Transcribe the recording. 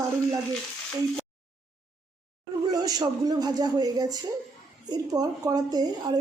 দারুণ লাগে। এই পটলগুলো সবগুলো ভাজা হয়ে গেছে। এরপর কড়াতে আরও।